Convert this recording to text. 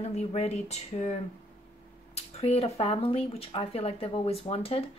Ready to create a family, which I feel like they've always wanted.